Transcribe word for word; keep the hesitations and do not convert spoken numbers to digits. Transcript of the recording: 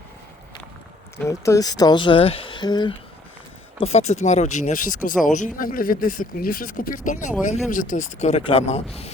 To jest to, że no facet ma rodzinę, wszystko założył i nagle w jednej sekundzie wszystko pierdolnęło. Ja wiem, że to jest tylko reklama.